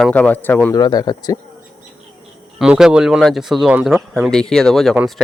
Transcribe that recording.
বাচ্চা বন্ধুরা দেখাচ্ছি, মুখে বলবো না যে শুধু অন্ধ্র, আমি দেখিয়ে দেবো যখন।